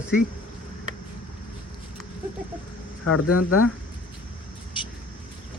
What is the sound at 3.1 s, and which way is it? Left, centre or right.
Speech, left.